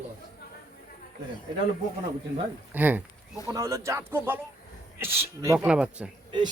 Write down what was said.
দেখেন, এটা হলো বকনা, বুঝছেন ভাই? হ্যাঁ। বকনা হলো জাত খুব ভালো। বকনা বাচ্চা।